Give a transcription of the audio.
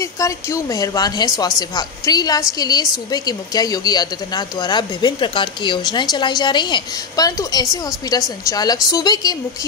आखिरकार क्यों मेहरबान है स्वास्थ्य विभाग? फ्री इलाज के लिए सूबे के मुखिया योगी आदित्यनाथ द्वारा विभिन्न प्रकार की योजनाएं चलाई जा रही हैं, परंतु ऐसे हॉस्पिटल संचालक सूबे के मुखिया।